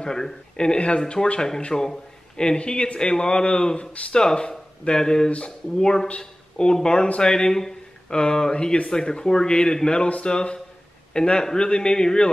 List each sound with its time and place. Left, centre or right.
0.0 s speech: centre
10.0 s speech: left
10.3 s speech: left